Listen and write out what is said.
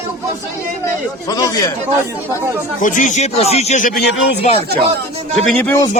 Panowie, chodzicie, prosicie, żeby nie było zwarcia. Żeby nie było zwarcia.